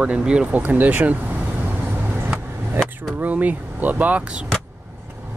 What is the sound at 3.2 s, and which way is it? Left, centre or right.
Speech, right.